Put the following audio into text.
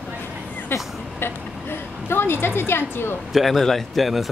怎么你这次这样久？叫 Agnes 来，叫 Agnes。